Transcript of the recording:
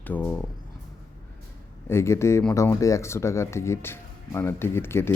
তো এই গেটে মোটামুটি 100 টাকা টিকিট, মানে টিকিট কেটে।